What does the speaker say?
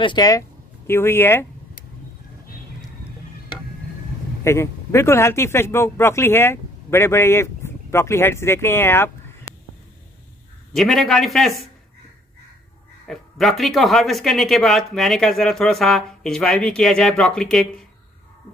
है की हुई है। देखिए बिल्कुल healthy fresh broccoli है। बड़े बड़े ये ब्रोकली हेड्स देख रहे हैं आप। जी मेरे गाली फ्रेंड्स, ब्रोकली को हार्वेस्ट करने के बाद मैंने कहा ज़रा थोड़ा सा इंजॉय भी किया जाए ब्रोकली के।